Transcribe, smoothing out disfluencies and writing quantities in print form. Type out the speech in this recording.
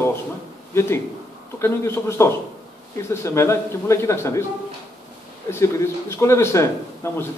Γιατί; Το κάνει ο ίδιος ο Χριστός. Ήρθε σε μένα και μου λέει, κοίταξε να δεις, εσύ επειδή δυσκολεύεσαι να μου ζητήσεις.